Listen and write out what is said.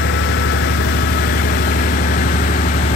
(no speech)